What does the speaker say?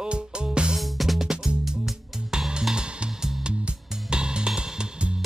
(no speech)